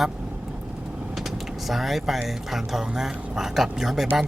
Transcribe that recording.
ซ้ายไปพานทองนะ ขวากลับย้อนไปบ้าน